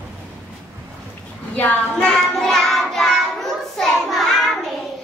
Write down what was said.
Já mám ráda ruce mámy.